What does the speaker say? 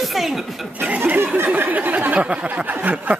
Thing.